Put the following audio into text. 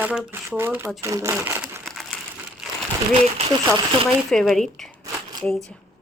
আমার ভীষণ পছন্দ হয়েছে। রেড তো সবসময়ই ফেভারিট। এই যে।